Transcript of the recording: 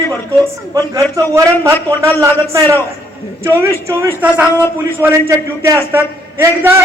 भरतो, पण घरचं वरण भात तोंडाला लागत नाही राव. 24-24 तास आम्हाला पोलीसवाल्यांच्या ड्युट्या असतात. एकदा.